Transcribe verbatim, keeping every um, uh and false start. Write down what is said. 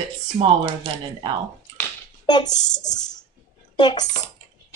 Smaller than an L? It's six.